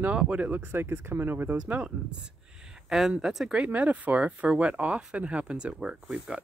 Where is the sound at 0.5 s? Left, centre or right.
Right.